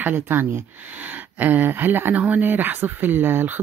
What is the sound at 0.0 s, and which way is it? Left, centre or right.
Speech, right.